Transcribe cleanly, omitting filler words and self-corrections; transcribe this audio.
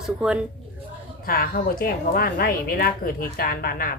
สุคน ถ้าเฮาบ่แจ้งพ่อบ้านไว้เวลาเกิดเหตุการณ์บาดหน้า